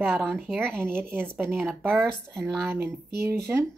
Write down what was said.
Out on here, and it is Banana Burst and Lime Infusion.